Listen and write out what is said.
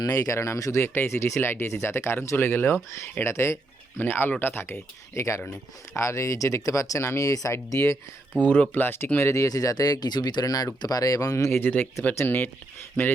এই কারণে আমি শুধু একটা AC DC light দিয়েছি, যাতে কারেন্ট চলে গেলেও এটাতে মানে আলোটা থাকে, এই কারণে। আর এই যে দেখতে পাচ্ছেন আমি এই সাইড দিয়ে পুরো প্লাস্টিক মেরে দিয়েছি যাতে কিছু ভিতরে না ঢুকতে পারে, এবং এই যে দেখতে পাচ্ছেন নেট মেরে।